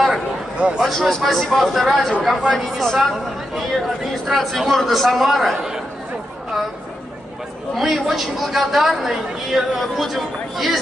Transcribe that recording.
Большое спасибо Авторадио, компании Nissan и администрации города Самара. Мы очень благодарны и будем ездить.